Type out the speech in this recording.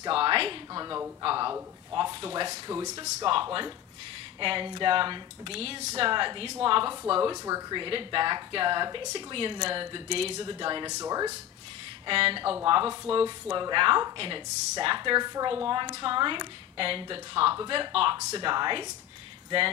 Skye on the off the west coast of Scotland. And these lava flows were created back basically in the days of the dinosaurs. And a lava flow flowed out and it sat there for a long time, and the top of it oxidized. Then